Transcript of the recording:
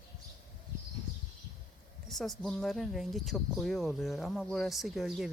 Esas bunların rengi çok koyu oluyor ama burası gölge.